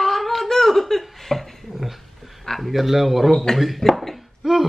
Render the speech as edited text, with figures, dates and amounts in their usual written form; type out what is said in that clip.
ഓർമ്മ വന്നു. എനിക്കെല്ലാം ഓർമ്മ പോയി.